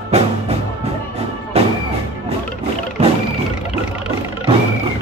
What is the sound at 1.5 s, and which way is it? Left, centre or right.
Music, right.